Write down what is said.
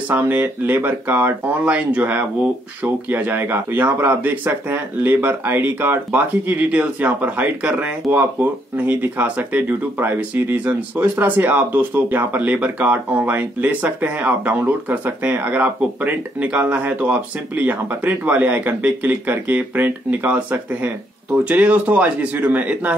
सामने labour card online जो है वो शो किया जाएगा। तो यहाँ पर आप देख सकते हैं labour ID card, बाकी की डिटेल्स यहाँ पर हाइड कर रहे हैं, वो आपको नहीं दिखा सकते due to privacy reasons. तो इस तरह से आप दोस्तों यहाँ पर labour card online ले सकते हैं, आप डाउनलोड कर सकते हैं। अगर आपको प्रिंट निकालना है तो आप सिंपली यहाँ पर प्रिंट वाले आइकन पे क्लिक करके प्रिंट निकाल सकते हैं। तो चलिए दोस्तों, आज की इस वीडियो में इतना।